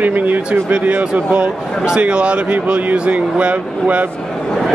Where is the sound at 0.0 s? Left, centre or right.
Right.